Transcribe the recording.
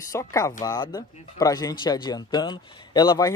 Só cavada, pra gente ir adiantando. Ela vai.